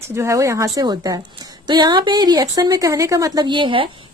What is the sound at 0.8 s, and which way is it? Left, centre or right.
A woman's voice, right.